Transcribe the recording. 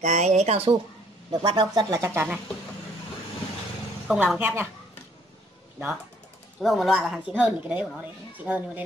Cái đế cao su được bắt ốc rất là chắc chắn này, không làm bằng thép nha. Đó, chúng ta một loại là hàng xịn hơn thì cái đế của nó đấy xịn hơn, nhưng mà đây.